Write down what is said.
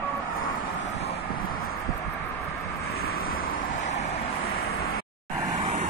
(no speech)